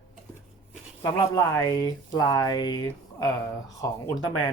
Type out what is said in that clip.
สำหรับลายของอุลตร้าแมน